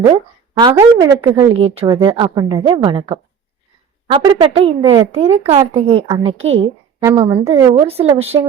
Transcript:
அகல் விளக்குகள் ஏற்றுவது அப்படின்றது வழக்கம். அப்படிப்பட்ட இந்த திருக்கார்த்திகை அன்னைக்கு நம்ம ஒரு சில விஷயங்கள்.